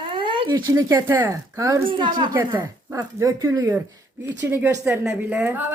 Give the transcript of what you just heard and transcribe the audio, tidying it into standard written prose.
İçli kete, Kars içli kete. Bak dökülüyor. Bir içini göster ne bile.